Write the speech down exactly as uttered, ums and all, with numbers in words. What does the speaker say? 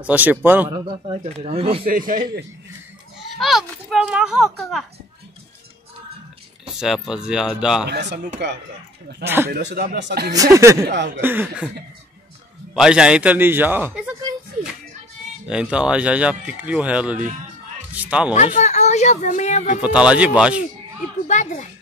Só chepando? Vocês aí, velho. Ó, vou comprar uma roca lá. Isso é, rapaziada. Abraça meu carro, cara. Melhor você dar uma abraçada em mim que no carro, cara. Vai, já entra ali já, ó. Eu só conheci. Já entra lá, já, já pica o relo ali. Está longe. Ah, hoje eu vou, amanhã vamos. Pipa tá lá de baixo. Ir pro Badré.